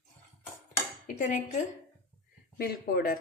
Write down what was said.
ಇತ್ತೆ neck milk powder.